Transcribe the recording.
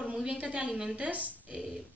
Por muy bien que te alimentes,